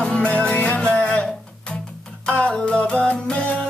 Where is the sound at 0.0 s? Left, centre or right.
Centre.